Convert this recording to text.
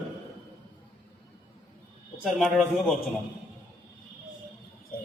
ఒకసారి మాట్లాడాల్సిందిగా కోరుతున్నాను.